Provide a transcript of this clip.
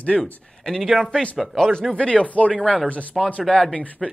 Dudes. And then you get on Facebook. Oh, there's a new video floating around. There's a sponsored ad being